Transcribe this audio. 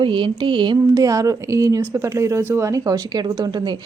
ఏంటి ఏముంది ఈ న్యూస్ పేపర్లో ఈరోజు అని కౌశికి అడుగుతూ ఉంటుంది.